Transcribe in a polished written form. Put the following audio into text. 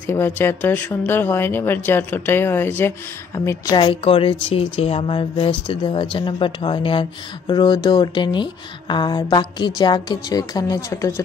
পাচ্ছ এত সুন্দর হয়নি, বাট যতটাই হয়েছে আমি ট্রাই করেছি যে আমার বেস্ট দেওয়ার জন্য, বাট হয়নি। আর রোদও ওঠেনি। আর বাকি যা কিছু এখানে ছোট ছোট।